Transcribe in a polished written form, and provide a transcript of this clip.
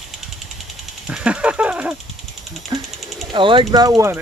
I like that one.